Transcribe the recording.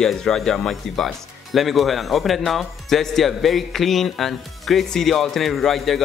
Is right there on my device. Let me go ahead and open it now. Zesty, a very clean and great Cydia alternative right there,